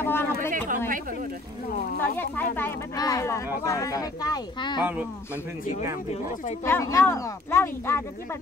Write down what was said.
เพราะว่าเราไม่ได้เก็บเลย ตอนนี้ใช้ไปไม่เป็นไรหรอกเพราะว่ามันไม่ใกล้ เพราะมันเพิ่งทิ้งง่ามเพิ่งออก แล้วอีกอาจจะที่มัน